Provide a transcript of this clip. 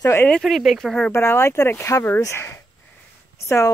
So it is pretty big for her, but I like that it covers. So